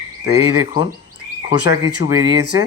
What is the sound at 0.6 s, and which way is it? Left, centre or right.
Speech, centre.